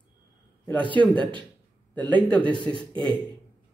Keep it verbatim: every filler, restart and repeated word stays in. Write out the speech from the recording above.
We'll assume that the length of this is A.